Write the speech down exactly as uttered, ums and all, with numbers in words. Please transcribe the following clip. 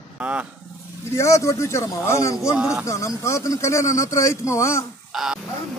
ಇದು ಯಾವ ದೊಡ್ಡ ವಿಚಾರ ಮಾವ? ನಾನು ಗೋಣ್ ಬಿಡಿಸ್ದ ನಮ್ಮ ತಾತನ ಕಲೆ ನನ್ನ ಹತ್ರ ಐತ್ ಮಾವ.